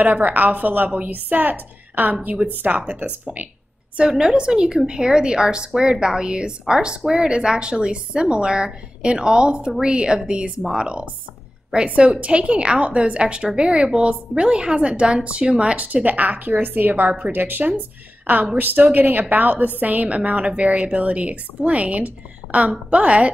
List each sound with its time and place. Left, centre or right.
0.0 s a woman's voice: right
3.9 s a woman's voice: centre